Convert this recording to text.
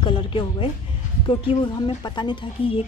Colour के हो गए, क्योंकि वो हमें पता नहीं था कि ये।